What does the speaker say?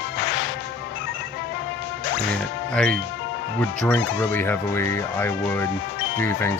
I would drink really heavily. I would do things.